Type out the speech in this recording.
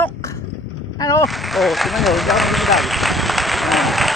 Ano? Oh, tingnan nyo, hindi ako nagmidal. Ayan.